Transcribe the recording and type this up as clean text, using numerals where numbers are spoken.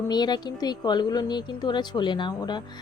মেয়েরা কিন্তু এই কলগুলো নিয়ে কিন্তু ওরা ছোলে না, ওরা।